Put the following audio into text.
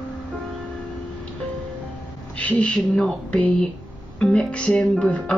She should not be mixing with